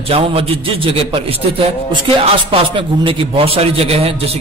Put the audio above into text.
जामा मस्जिद जिस जगह पर स्थित है उसके आसपास में घूमने की बहुत सारी जगह है, जैसे।